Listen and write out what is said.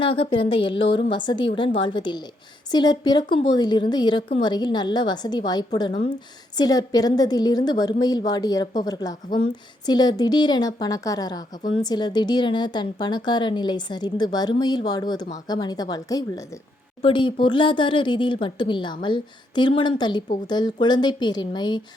பிறந்த எல்லோரும் வசதியுடன் வாழ்வதில்லை. சிலர் பிறக்கும் போதிலிருந்து இறக்கும் வரையில் நல்ல வசதி வாய்ப்புடனும், சிலர் பிறந்ததிலிருந்து வறுமையில் வாடி இறப்பவர்களாகவும், சிலர் திடீரென பணக்காரராகவும், சிலர் திடீரென தன் பணக்கார நிலை சரிந்து வறுமையில் வாடுவதுமாக மனித வாழ்க்கை உள்ளது. இப்படி பொருளாதார ரீதியில் மட்டுமில்லாமல் திருமணம் தள்ளிப்போகுதல், குழந்தை பேரின்மை.